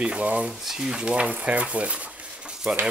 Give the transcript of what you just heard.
Feet long, this huge long pamphlet about